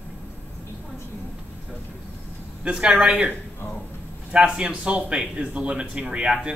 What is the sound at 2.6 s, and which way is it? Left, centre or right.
Speech, centre.